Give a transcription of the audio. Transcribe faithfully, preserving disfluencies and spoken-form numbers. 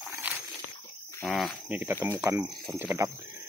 Nah, ini kita temukan pohon cempedak.